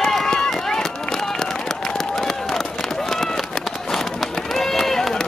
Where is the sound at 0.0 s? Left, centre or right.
Centre.